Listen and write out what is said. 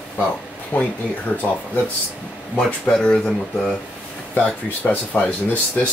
About 0.8 hertz off. That's much better than what the factory specifies. And this